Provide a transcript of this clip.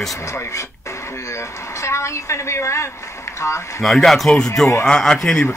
This one. Type shit. Yeah. So how long you finna be around? Huh? Now you gotta close the door. I can't even.